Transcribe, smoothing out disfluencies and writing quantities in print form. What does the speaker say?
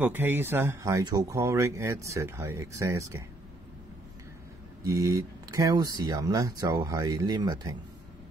個 case 咧，hydrochloric acid 係 excess 嘅，而 calcium 咧就係 limiting。